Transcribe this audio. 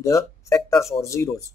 The factors or zeros.